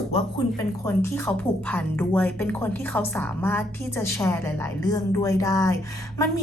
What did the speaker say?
ว่าคุณเป็นคนที่เขาผูกพันด้วย เป็นคนที่เขาสามารถที่จะแชร์หลาย ๆ เรื่องด้วยได้ มันมี